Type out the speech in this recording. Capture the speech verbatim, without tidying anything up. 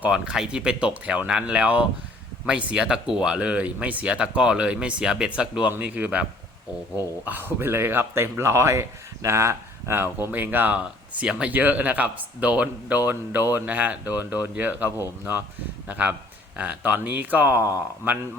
ก่อนใครที่ไปตกแถวนั้นแล้ว ไม่เสียตะกั่วเลย ไม่เสียตะกร้อเลย ไม่เสียเบ็ดสักดวงนี่คือแบบโอ้โห เอาไปเลยครับเต็มร้อยนะฮะอ่าผมเองก็เสียมาเยอะนะครับ โดนโดนโดนนะฮะโดนโดนเยอะครับผมเนาะนะครับอ่าตอนนี้ก็มัน